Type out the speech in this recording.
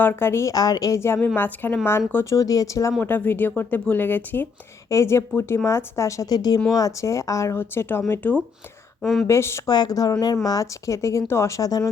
তরকারি। আর এই যে আমি মাঝখানে মানকচুও দিয়েছিলাম, ওটা ভিডিও করতে ভুলে গেছি। এই যে পুঁটি মাছ, তার সাথে ডিমও আছে, আর হচ্ছে টমেটো, বেশ কয়েক ধরনের মাছ, খেতে কিন্তু অসাধারণ।